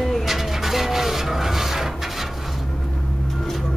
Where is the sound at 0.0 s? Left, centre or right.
Centre.